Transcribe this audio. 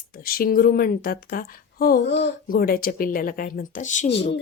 शिंगरू म्हणतात का? हो. घोड्याच्या पिल्ल्याला काय म्हणतात? शिंगरू.